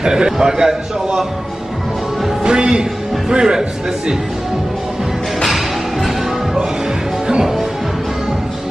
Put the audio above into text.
Alright guys, inshallah, three reps. Let's see. Oh, come on.